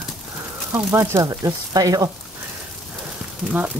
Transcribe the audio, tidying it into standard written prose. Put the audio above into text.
A whole bunch of it just fell. Not